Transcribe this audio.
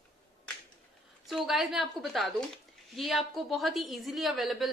So guys मैं आपको बता दूं, ये आपको बहुत ही इजीली अवेलेबल।